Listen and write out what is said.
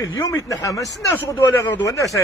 اليوم يتنحى، ما نستناوش غدوه ولا غدوه. الناس.